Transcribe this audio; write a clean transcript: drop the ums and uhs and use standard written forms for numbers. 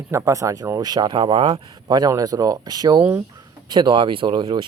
နှစ်ပတ်စာကျွန်တော်တို့ရှာထားပါ။ဘာကြောင့်လဲဆိုတော့အရှုံးဖြစ်သွားပြီဆိုလို့။